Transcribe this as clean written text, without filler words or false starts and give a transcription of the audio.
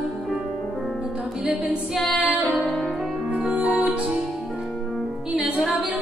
Mutabile pensiero, fuggi inesorabilmente.